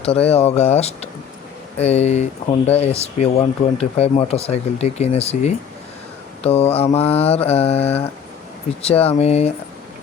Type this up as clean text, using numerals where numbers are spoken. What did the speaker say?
17ই August এই Honda SP 125 মোটরসাইকেলটি কিনেছি। তো আমার ইচ্ছা আমি।